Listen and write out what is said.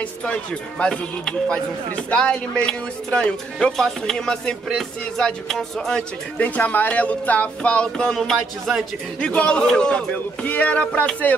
Instante, mas o Dudu faz um freestyle meio estranho. Eu faço rima sem precisar de consoante. Dente amarelo tá faltando matizante. Igual o seu cabelo que era pra ser.